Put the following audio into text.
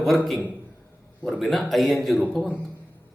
Working, ವರ್ಬಿನ ING ರೂಪ ಬಂತು.